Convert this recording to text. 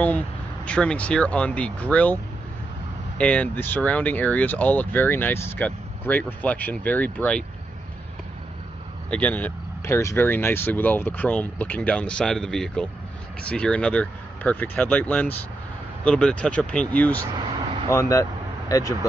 Chrome trimmings here on the grille and the surrounding areas all look very nice. It's got great reflection, very bright. Again, and it pairs very nicely with all of the chrome looking down the side of the vehicle. You can see here another perfect headlight lens. A little bit of touch-up paint used on that edge of the